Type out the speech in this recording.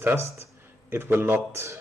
test, it will not